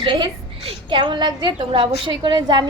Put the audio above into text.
Dress কেমন লাগছে তোমরা অবশ্যই করে জানি।